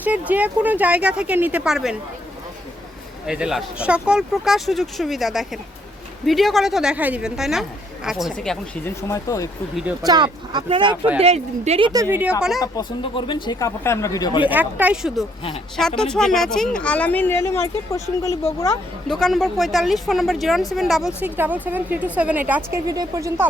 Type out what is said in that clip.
যে কোনো জায়গা থেকে নিতে পারবেন। এই যে লাস্ট। সকল প্রকার সুযোগ সুবিধা দেখেন, ভিডিও কলে তো দেখাই দিবেন, তাই না? আচ্ছা। হয়েছে কি, এখন সিজন সময় তো একটু ভিডিও চাপ, আপনারা একটু দেরিতে ভিডিও কলে পছন্দ করবেন, সেই কাপড়টা আমরা ভিডিও কলে একটাই শুধু। হ্যাঁ, 7 6 ম্যাচিং, আলামিন রেলওয়ে মার্কেট, পশ্চিমগলি, বগুড়া, দোকান নম্বর 45, ফোন নম্বর 01766773278। আজকের ভিডিও পর্যন্ত।